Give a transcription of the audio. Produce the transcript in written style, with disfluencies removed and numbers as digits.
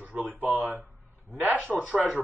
Was really fun. National Treasure.